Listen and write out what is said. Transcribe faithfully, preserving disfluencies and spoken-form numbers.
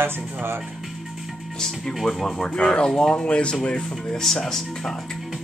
Assassin cock. You would want more cock. We're a long ways away from the assassin cock.